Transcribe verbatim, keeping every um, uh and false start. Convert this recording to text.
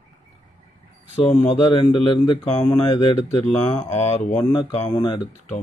So மொதல் ரெண்டுலேருந்து காமனாக எதை எடுத்துடலாம்? ஆர் ஒன்னை காமனாக எடுத்துட்டோம்.